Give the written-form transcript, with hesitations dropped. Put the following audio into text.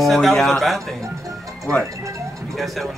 Said that was a bad thing. What? You guys said when.